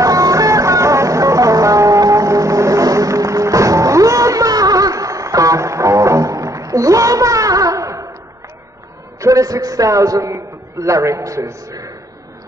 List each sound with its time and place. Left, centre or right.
0.0 s music: right
9.2 s a man's voice: right